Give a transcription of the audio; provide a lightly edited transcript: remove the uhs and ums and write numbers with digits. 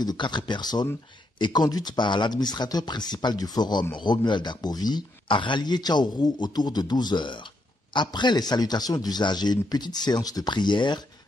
De 4 personnes et conduite par l'administrateur principal du forum, Romuald Akpovi, a rallié Tchaourou autour de 12 heures. Après les salutations d'usage et une petite séance de prière,